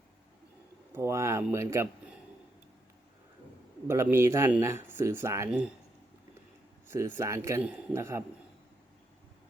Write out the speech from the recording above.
เพราะว่าเหมือนกับ บารมีท่านนะสื่อสาร กันนะครับ